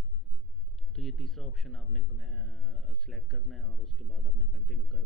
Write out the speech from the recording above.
तो ये तीसरा ऑप्शन आपने सेलेक्ट करना है और उसके बाद आपने कंटिन्यू कर।